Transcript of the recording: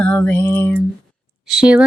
Shiva.